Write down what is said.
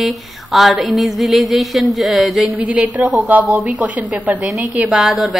और इन्विजिलेशन जो इन्विजिलेटर होगा वो भी क्वेश्चन पेपर देने के बाद और।